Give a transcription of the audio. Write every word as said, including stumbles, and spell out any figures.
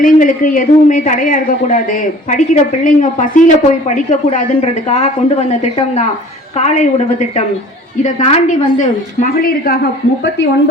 பிள்ளைங்களுக்கு எதுவுமே தடையா இருக்கக்கூடாது, படிக்கிற பிள்ளைங்க பசியில போய் படிக்கக்கூடாதுன்றதுக்காக கொண்டு வந்த திட்டம் தான் காலை உணவு திட்டம். இதை தாண்டி வந்து மகளிருக்காக முப்பத்தி ஒன்பது.